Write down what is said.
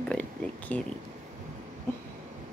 Birthday kitty.